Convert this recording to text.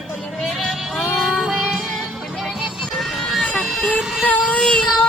Sakit na, uy.